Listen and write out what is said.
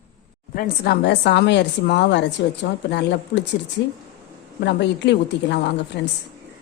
Friends, நம்ம சாமை அரிசி மாவு அரைச்சி வச்சோம். இப்போ நல்லா புளிச்சிருச்சு. இப்போ நம்ம இட்லி ஊற்றிக்கலாம் வாங்க ஃப்ரெண்ட்ஸ்.